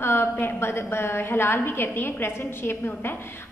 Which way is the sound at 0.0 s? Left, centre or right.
Left.